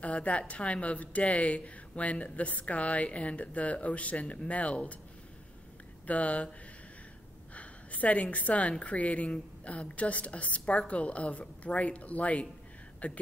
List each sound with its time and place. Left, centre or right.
0.0 s a woman's voice: left
6.0 s a woman's voice: left
7.5 s a woman's voice: left